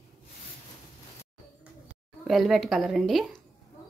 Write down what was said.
Velvet colour అండి.